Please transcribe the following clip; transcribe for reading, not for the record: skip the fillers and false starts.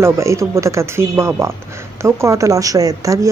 لو بقيتم متكاتفين مع بعض. توقعات العشرية التانية.